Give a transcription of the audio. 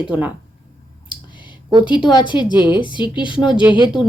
না। কথিত আছে যে শ্রীকৃষ্ণ যেহেতু